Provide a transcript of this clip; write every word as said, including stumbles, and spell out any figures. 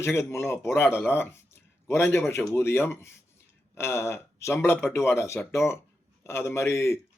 மூலம் போராடலாம். குறைஞ்சபட்ச ஊதியம், சம்பள பட்டுவாடா சட்டம், அது மாதிரி.